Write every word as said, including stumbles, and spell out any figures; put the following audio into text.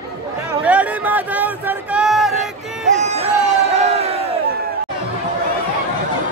बेड़ी माधव सरकार की।